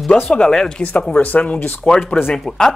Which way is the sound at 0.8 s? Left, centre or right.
Left.